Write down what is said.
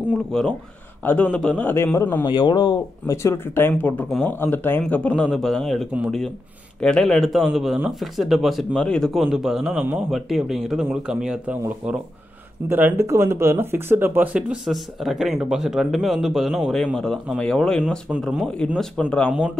உங்களுக்கு வரும். அது வந்து பார்த்தீங்கன்னா அதே மாதிரி நம்ம எவ்வளோ மெச்சூரிட்டி டைம் போட்டிருக்கோமோ அந்த டைமுக்கு அப்புறம் தான் வந்து பார்த்தீங்கன்னா எடுக்க முடியும். இடையில எடுத்தால் வந்து பார்த்தீங்கன்னா ஃபிக்ஸட் டெபாசிட் மாதிரி இதுக்கும் வந்து பார்த்தீங்கன்னா நம்ம வட்டி அப்படிங்கிறது உங்களுக்கு கம்மியாக தான் உங்களுக்கு வரும். இந்த ரெண்டுக்கும் வந்து பார்த்தீங்கன்னா fixed deposit versus recurring deposit ரெண்டுமே வந்து பார்த்தீங்கன்னா ஒரே மாதிரி தான். நம்ம எவ்வளோ இன்வெஸ்ட் பண்ணுறோமோ இன்வெஸ்ட் பண்ணுற அமௌண்ட்டு.